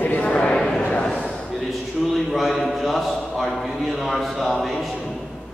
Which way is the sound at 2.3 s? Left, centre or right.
Centre.